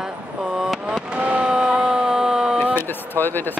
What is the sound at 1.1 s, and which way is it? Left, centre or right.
Fireworks, right.